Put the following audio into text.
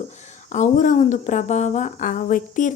ಅವರ ಒಂದು ಪ್ರಭಾವ ಆ ವ್ಯಕ್ತಿ.